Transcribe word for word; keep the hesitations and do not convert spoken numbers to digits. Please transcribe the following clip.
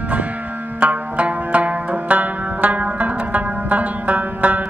(no speech)